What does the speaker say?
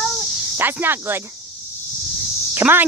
That's not good. Come on.